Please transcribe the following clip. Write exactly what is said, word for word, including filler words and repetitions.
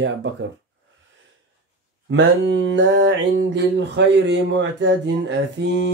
ياء بكر. مناع للخير معتد أثيم.